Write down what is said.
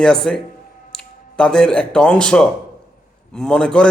আছে, তাদের একটা অংশ মনে করে।